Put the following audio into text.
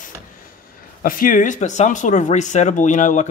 A fuse, but some sort of resettable, you know, like